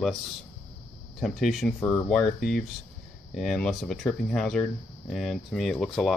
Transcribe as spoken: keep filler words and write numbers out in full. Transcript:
Less temptation for wire thieves and less of a tripping hazard, and to me it looks a lot